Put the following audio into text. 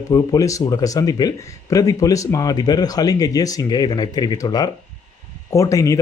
Police ஊடக சந்திப்பில் பிரதி போலீஸ் மா அதிபர் ஹலிங்க ஜெயசிங்க இதனை தெரிவித்துள்ளார். கோட்டை.